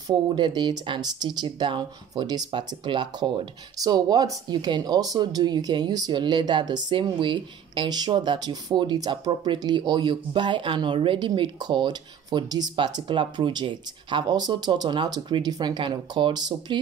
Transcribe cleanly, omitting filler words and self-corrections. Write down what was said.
Folded it and stitched it down for this particular cord. So what you can also do, you can use your leather the same way. Ensure that you fold it appropriately, or you buy an already made cord for this particular project. I've also taught on how to create different kind of cords, so please.